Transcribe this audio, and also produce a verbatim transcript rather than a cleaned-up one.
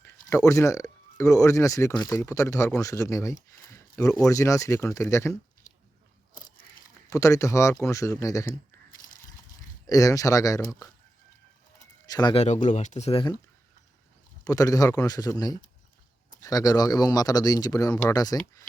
এটা অরিজিনাল, এগুলো অরিজিনাল সিলিকনের তৈরি, প্রতারিত হওয়ার কোনো সুযোগ নেই ভাই। এগুলো অরিজিনাল সিলিকনের তৈরি, দেখেন প্রতারিত হওয়ার কোনো সুযোগ নেই। দেখেন এই দেখেন সারা গায়ে রক, সারা গায়ে রকগুলো ভাসতেছে, দেখেন প্রতারিত হওয়ার কোনো সুযোগ নেই। সারা গায়ে রক এবং মাথাটা দুই ইঞ্চি পরিমাণ ভরাট আছে।